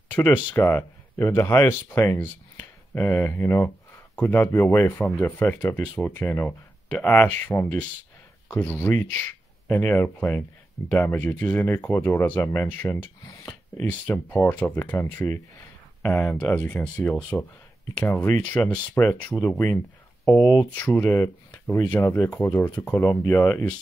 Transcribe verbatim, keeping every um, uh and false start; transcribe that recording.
To the sky. Even the highest planes, uh, you know, could not be away from the effect of this volcano. The ash from this could reach any airplane and damage it. It is in Ecuador, as I mentioned, eastern part of the country. And as you can see also, it can reach and spread through the wind all through the region of Ecuador to Colombia, east.